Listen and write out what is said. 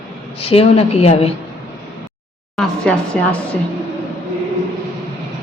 সেও নাকি যাবে। আসছে আসছে আসছে।